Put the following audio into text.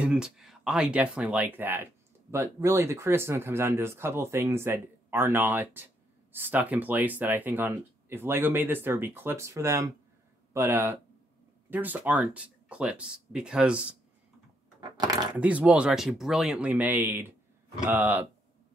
And I definitely like that. But really, the criticism comes down to there's a couple things that are not stuck in place that I think on if LEGO made this, there would be clips for them. But there just aren't clips because these walls are actually brilliantly made.